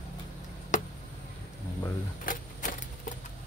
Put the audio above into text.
Bự.